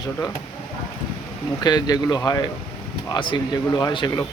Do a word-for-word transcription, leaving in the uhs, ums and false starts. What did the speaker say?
ছোটো মুখে যেগুলো হয়, আসিল যেগুলো হয় সেগুলো।